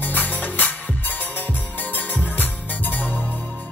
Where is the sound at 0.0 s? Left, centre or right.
Left.